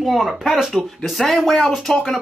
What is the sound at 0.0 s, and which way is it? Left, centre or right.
Speech, centre.